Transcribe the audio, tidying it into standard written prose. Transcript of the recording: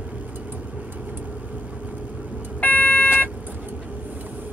(no speech)